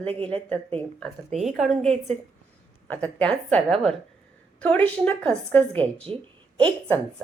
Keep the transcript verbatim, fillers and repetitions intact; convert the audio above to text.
गेलं तर ते आता तेही काढून घ्यायचे. आता त्याच तव्यावर थोडीशी ना खसखस घ्यायची, एक चमचा.